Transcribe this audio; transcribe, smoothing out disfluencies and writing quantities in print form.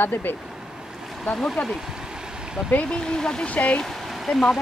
The baby. But look at this. The baby is at the shade. The mother.